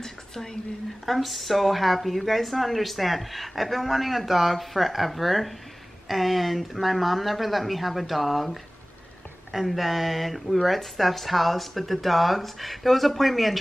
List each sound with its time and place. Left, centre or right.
0.0 s speech: centre
1.0 s a woman's voice: centre